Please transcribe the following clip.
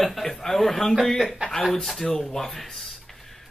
If I were hungry, I would steal waffles.